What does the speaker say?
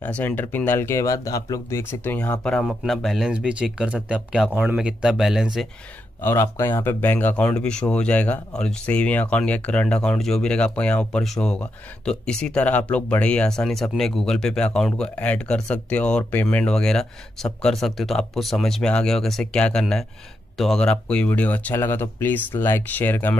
यहाँ से enter pin डाल के बाद आप लोग देख सकते हो यहाँ पर हम अपना बैलेंस भी चेक कर सकते हैं, आपके अकाउंट में कितना बैलेंस है, और आपका यहाँ पे बैंक अकाउंट भी शो हो जाएगा और सेविंग अकाउंट या करंट अकाउंट जो भी रहेगा आपका यहाँ ऊपर शो होगा। तो इसी तरह आप लोग बड़े ही आसानी से अपने गूगल पे पे अकाउंट को ऐड कर सकते हो और पेमेंट वगैरह सब कर सकते हो। तो आपको समझ में आ गया हो कैसे क्या करना है। तो अगर आपको ये वीडियो अच्छा लगा तो please like share comment.